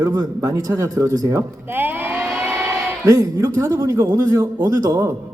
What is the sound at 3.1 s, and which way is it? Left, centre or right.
A man's voice, right.